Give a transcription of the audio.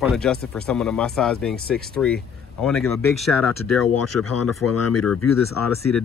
Front adjusted for someone of my size being 6'3". I want to give a big shout out to Darrell Waltrip Honda for allowing me to review this Odyssey today.